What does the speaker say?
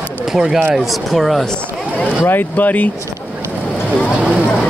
Poor guys, poor us. Right, buddy?